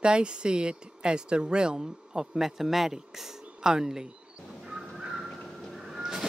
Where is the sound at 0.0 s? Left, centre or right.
Right.